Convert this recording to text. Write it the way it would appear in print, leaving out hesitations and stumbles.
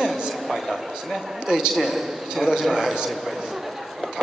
年先輩になるんですね。 1年、私の、はい、先輩です。